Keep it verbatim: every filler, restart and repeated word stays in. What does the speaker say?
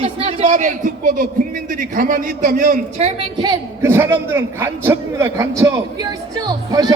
이 말을 듣고도 국민들이 가만히 있다면 Chairman Kim, 그 사람들은 간첩입니다. 간첩. If you're still 다시.